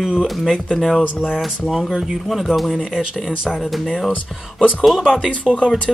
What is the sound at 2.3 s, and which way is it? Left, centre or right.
Speech, centre.